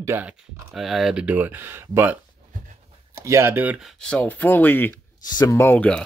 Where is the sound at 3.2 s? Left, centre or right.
Right.